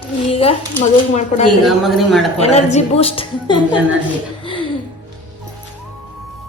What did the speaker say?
ಈಗ ಮಗಗ್ ಮಾಡ್ಕೊಡ. ಈಗ ಮಗನಿಗೆ ಮಾಡಕ್. Energy boost. Energy.